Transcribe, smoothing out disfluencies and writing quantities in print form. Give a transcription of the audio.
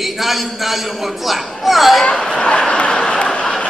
Now you don't want to clap. All right.